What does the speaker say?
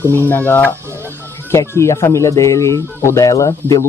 みんなが quer que a família dele ou dela dê.